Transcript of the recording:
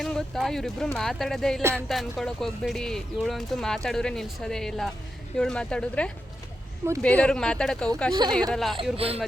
ಏನು ಗೊತ್ತಾ, ಇವರಿಬ್ರು ಮಾತಾಡೋದೇ ಇಲ್ಲ ಅಂತ ಅನ್ಕೊಳಕ್ ಹೋಗ್ಬೇಡಿ. ಇವಳು ಅಂತೂ ಮಾತಾಡಿದ್ರೆ ನಿಲ್ಸೋದೇ ಇಲ್ಲ. ಇವಳು ಮಾತಾಡಿದ್ರೆ ಬೇರೆಯವ್ರಿಗೆ ಮಾತಾಡೋಕೆ ಅವಕಾಶನೇ ಇರಲ್ಲ ಇವ್ರುಗಳ.